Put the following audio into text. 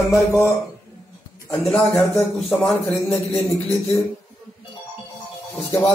नवंबर को अंजना घर से कुछ सामान खरीदने के लिए निकली थी। उसके बाद।